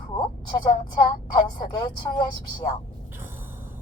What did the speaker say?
후 주정차 단속에 주의하십시오.